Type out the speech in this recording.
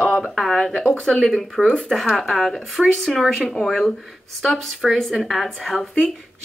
Av är också Living Proof. Det här är Frizz Nourishing Oil, Stops Frizz and Adds Healthy.